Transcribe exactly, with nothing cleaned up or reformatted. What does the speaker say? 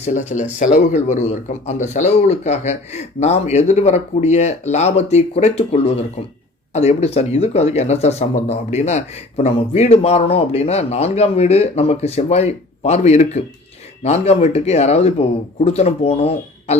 சில சில செலவுகள் வருவதற்கும், அந்த செலவுகளுக்காக நாம் எதிர்வரக்கூடிய லாபத்தை குறைத்து கொள்வதற்கும். அது எப்படி சார், இதுக்கும் அதுக்கு என்ன சார் சம்பந்தம் அப்படின்னா, இப்போ நம்ம வீடு மாறணும் அப்படின்னா நான்காம் வீடு நமக்கு செவ்வாய் பார்வை இருக்குது. நான்காம் வீட்டுக்கு யாராவது இப்போ குடுத்தனம் போகணும்.